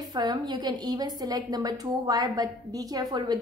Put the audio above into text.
Firm. You can even select number 2 wire, but be careful with